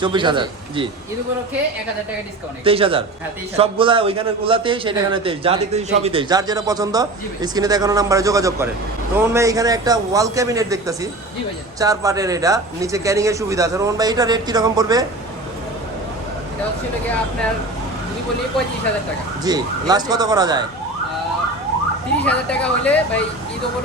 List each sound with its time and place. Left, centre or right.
0.0 s a man's voice: centre
2.6 s a man's voice: centre
19.5 s a man's voice: centre
22.2 s speech: centre